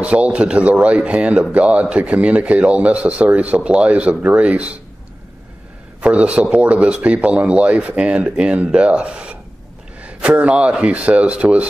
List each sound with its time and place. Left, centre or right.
0.0 s speech: centre
5.9 s a man's voice: centre